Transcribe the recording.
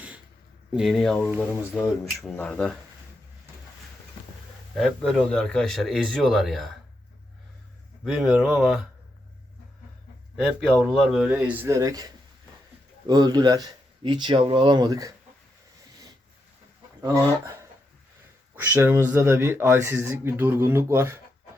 Yeni yavrularımız da ölmüş bunlar da. Hep böyle oluyor arkadaşlar. Eziyorlar ya. Bilmiyorum ama hep yavrular böyle ezilerek öldüler. Hiç yavru alamadık. Ama kuşlarımızda da bir halsizlik, bir durgunluk var.